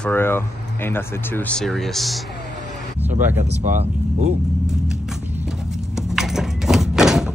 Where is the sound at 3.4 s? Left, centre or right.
Centre.